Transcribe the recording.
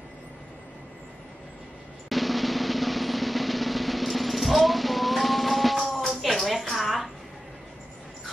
โอ้โห เก่งไหมคะ?